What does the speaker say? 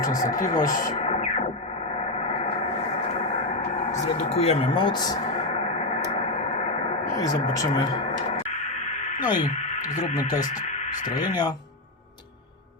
Częstotliwość. Zredukujemy moc. No i zobaczymy. No i zróbmy test strojenia.